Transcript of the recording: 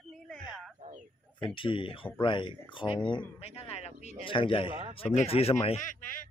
พื้นที่6ไร่ของ ไม่เท่าไหร่หรอกพี่ ช่างใหญ่สมนึกศรีสมัย มากนะ